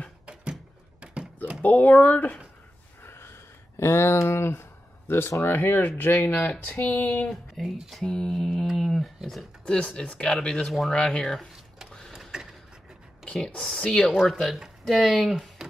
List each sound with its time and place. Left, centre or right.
1.0 s a sound: right
1.6 s speech: left
3.0 s a sound: left
5.4 s speech: left
7.6 s speech: centre
8.0 s mantra: centre
8.7 s speech: centre
9.7 s speech: left
10.3 s mantra: centre
12.1 s printer: centre
13.2 s a sound: centre
13.7 s mantra: centre
14.9 s speech: centre